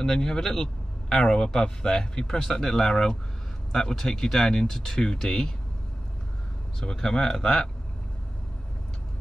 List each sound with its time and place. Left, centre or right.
0.0 s speech: centre
6.8 s speech: centre